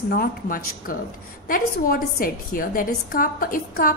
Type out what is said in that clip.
Not much curved. That is what is said here. That is kappa, if kappa